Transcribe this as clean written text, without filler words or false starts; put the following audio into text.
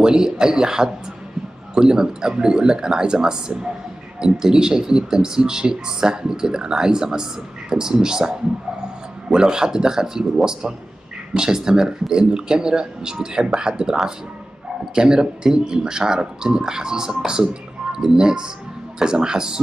وليه اي حد كل ما بتقابله يقول لك أنا عايز أمثل؟ انت ليه شايفين التمثيل شيء سهل كده؟ أنا عايز أمثل، التمثيل مش سهل، ولو حد دخل فيه بالواسطة مش هيستمر، لأنه الكاميرا مش بتحب حد بالعافية. الكاميرا بتنقل مشاعرك وبتنقل احاسيسك بصدق للناس، فإذا ما حسوش.